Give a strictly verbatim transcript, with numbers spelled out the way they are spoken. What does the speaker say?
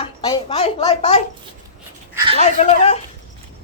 เตะไปไล่ไป ไล่ไปเลยนะ